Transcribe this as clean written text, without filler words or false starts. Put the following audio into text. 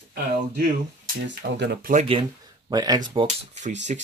I'll do is I'm gonna plug in my Xbox 360.